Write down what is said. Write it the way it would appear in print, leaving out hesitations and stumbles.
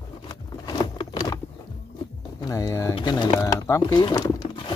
Cái này là 8 kg.